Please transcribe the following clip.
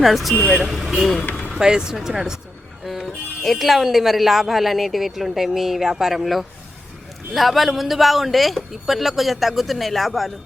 నడుస్తుంది madam. 5 years నుంచి నడుస్తుంది. ఎట్లా ఉంది మరి లాభాలు అనేటివి ఎట్లుంటాయి మీ వ్యాపారంలో? లాభాలు ముందు బాగుండే, ఇప్పట్లో కొంచెం తగ్గుతున్నాయి లాభాలు.